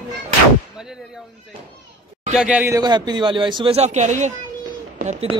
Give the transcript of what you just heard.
मजे ले रहा हूँ इनसे। क्या कह रही है देखो, हैप्पी दिवाली भाई। सुबह से आप कह रही है हैप्पी दिवाली।